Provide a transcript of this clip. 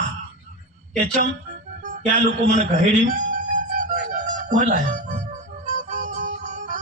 કે ચમ કે આ લોકો મને ઘહેડી કોઈ લાયા.